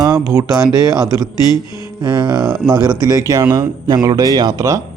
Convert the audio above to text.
ഭൂട്ടാന്റെ അതിർത്തി നഗരത്തിലേക്കാണ് ഞങ്ങളുടെ യാത്ര.